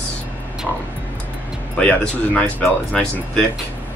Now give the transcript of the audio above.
But yeah, this was a nice belt. It's nice and thick.